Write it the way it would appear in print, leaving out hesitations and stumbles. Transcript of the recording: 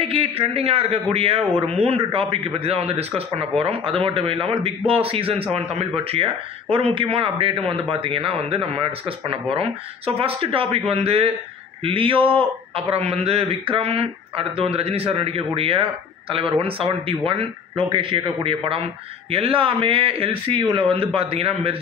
இன்னைக்கு ட்ரெண்டிங்காக இருக்கக்கூடிய ஒரு 3 டாபிக் பற்றி தான் வந்து டிஸ்கஸ் பண்ண போகிறோம். அது மட்டும் இல்லாமல் Bigg Boss season 7 Tamil பற்றிய ஒரு முக்கியமான அப்டேட்டும் வந்து பார்த்தீங்கன்னா வந்து நம்ம டிஸ்கஸ் பண்ண போகிறோம். So first topic வந்து லியோ, அப்புறம் வந்து விக்ரம், அடுத்து வந்து ரஜினி சார் நடிக்கக்கூடிய தலைவர் 171, லோகேஷ் இயக்கக்கூடிய படம் எல்லாமே எல்சியூவில் வந்து பார்த்தீங்கன்னா மெர்ஜ்.